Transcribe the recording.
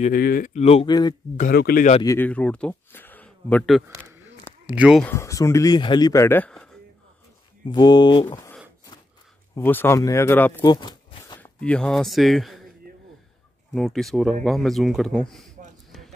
ये लोगों के घरों के लिए जा रही है ये रोड तो, बट जो सुंडली हेलीपैड है वो सामने है। अगर आपको यहाँ से नोटिस हो रहा होगा, मैं जूम करता हूँ।